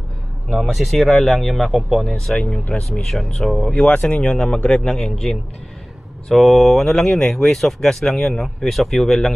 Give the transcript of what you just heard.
No, masisira lang yung mga components sa inyong transmission. So iwasan niyo na mag-rev ng engine. So ano lang yun eh, waste of gas lang yun, no? Waste of fuel lang.